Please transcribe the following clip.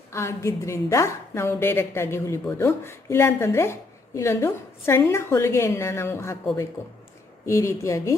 ಆಗಿದ್ದರಿಂದ ನಾವು ಡೈರೆಕ್ಟಾಗಿ ಹೊಲಿಬೋದು. ಇಲ್ಲ ಅಂತಂದರೆ ಇಲ್ಲೊಂದು ಸಣ್ಣ ಹೊಲಿಗೆಯನ್ನು ನಾವು ಹಾಕ್ಕೋಬೇಕು ಈ ರೀತಿಯಾಗಿ.